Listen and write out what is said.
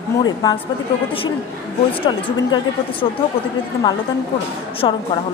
মোড়ে মার্ক্সবাদী প্রগতিশীল বই স্টলে জুবিন গার্গের প্রতি শ্রদ্ধা ও প্রতিকৃতিতে মাল্যদান করে স্মরণ করা হলো।